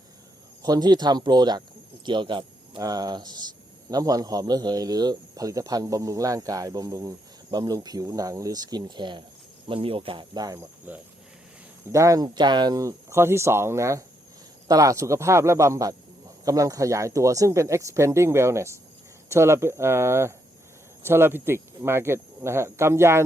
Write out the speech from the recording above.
คนที่ทำ product เกี่ยวกับ น้ำหอมหอมระเหย หรือผลิตภัณฑ์บำรุงร่างกายบำรุงผิวหนังหรือสกินแคร์มันมีโอกาสได้หมดเลย ด้านการข้อที่ 2 นะ ตลาดสุขภาพและบำบัดกำลังขยายตัวซึ่งเป็น expanding wellness therapeutic market นะฮะกำยาน